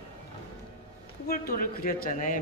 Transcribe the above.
후불도를 그렸잖아요.